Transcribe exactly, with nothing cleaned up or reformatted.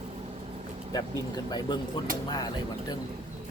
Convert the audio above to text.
แบบบินขึ้นไปเบิ้งคนลงมาเลยวันเทิง